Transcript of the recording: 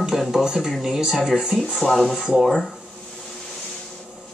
Bend both of your knees, have your feet flat on the floor.